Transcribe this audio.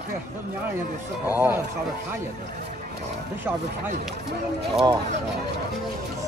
对，我们家人都是。哦。上边便宜点，这下边便宜点。哦。